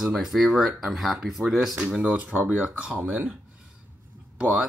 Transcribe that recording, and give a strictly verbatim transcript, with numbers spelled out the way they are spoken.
This is my favorite. I'm happy for this, even though it's probably a common. But